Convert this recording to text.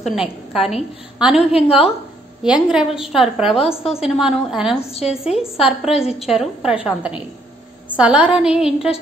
వస్తున్నాయి. కానీ అనూహ్యంగా young rebel star ప్రభాస్తో సినిమాను అనౌన్స్ చేసి సర్ప్రైజ్ ఇచ్చారు ప్రశాంత్ నీల్. సలార్ అనే ఇంట్రెస్ట్.